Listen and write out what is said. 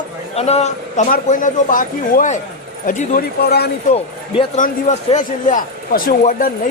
અને તમારે કોઈને જો બાકી હોય હજી દોરી પવરાની તો 2-3 દિવસ છે છેલ્લા, પછી ઓર્ડર નહીં.